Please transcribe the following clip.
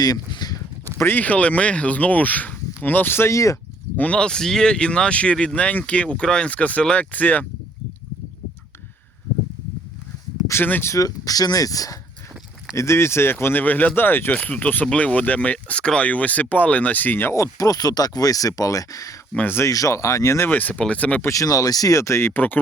Приїхали ми знову ж, у нас все є. У нас є і наші рідненькі, українська селекція пшениць. І дивіться, як вони виглядають. Ось тут особливо, де ми з краю висипали насіння. От просто так висипали. Ми заїжджали. А, ні, не висипали. Це ми починали сіяти і.